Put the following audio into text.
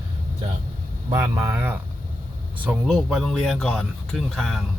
จากบ้านมาก็ ส่งลูกไปโรงเรียนก่อนครึ่งทาง